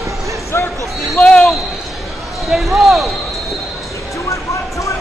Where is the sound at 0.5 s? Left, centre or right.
Left.